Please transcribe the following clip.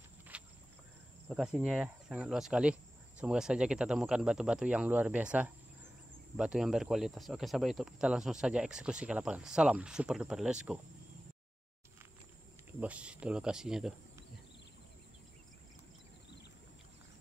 Lokasinya ya sangat luas sekali. Semoga saja kita temukan batu-batu yang luar biasa, batu yang berkualitas. Oke sahabat YouTube, kita langsung saja eksekusi ke lapangan. Salam super duper, let's go. Bos, itu lokasinya tuh.